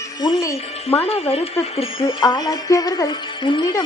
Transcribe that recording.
உன்னை மன வருத்தத்திற்கு ஆளாக்கியவர்கள் உன்னிடம்.